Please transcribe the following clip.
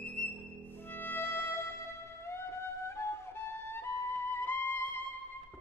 (no speech)